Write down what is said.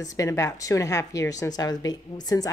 It's been about 2.5 years since